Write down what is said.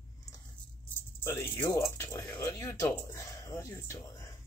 What are you up to here? What are you doing? What are you doing?